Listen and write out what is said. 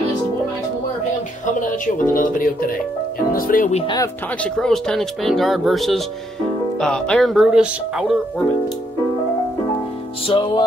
Guys, it's Maximum RPM coming at you with another video today. And in this video, we have Toxic Rose 10 Expand Guard versus Iron Brutus Outer Orbit. So,